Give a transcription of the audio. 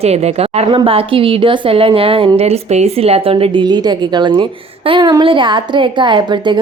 ചെയ്തേക്കാം. കാരണം ബാക്കി വീഡിയോസ് എല്ലാം ഞാൻ എന്റെ കയ്യിൽ സ്പേസ് ഇല്ലാത്തതുകൊണ്ട് ഡിലീറ്റ് ആക്കി കളഞ്ഞ്. അങ്ങനെ നമ്മൾ രാത്രിയൊക്കെ ആയപ്പോഴത്തേക്കും.